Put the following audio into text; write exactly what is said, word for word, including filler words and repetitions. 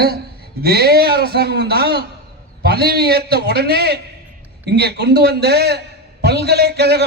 இதே அரசாங்கம் தான் பதவி ஏற்ற உடனே இங்கே கொண்டு வந்த பல்கலைக்கழக.